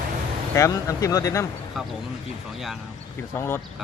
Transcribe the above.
แถมน้ำจิ้มรสเด็ดน้ำ ครับผมน้ำจิ้มสองอย่างครับ กินสองรส